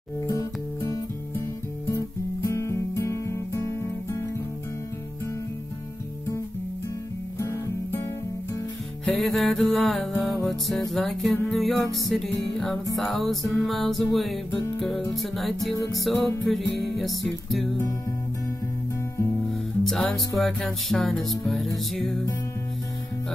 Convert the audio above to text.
Hey there, Delilah, what's it like in New York City? I'm 1,000 miles away, but girl, tonight you look so pretty, yes you do. Times Square can't shine as bright as you.